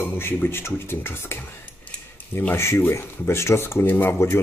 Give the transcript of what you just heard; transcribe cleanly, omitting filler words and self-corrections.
Musi być czuć tym czosnkiem. Nie ma siły. Bez czosnku nie ma wodziōnki.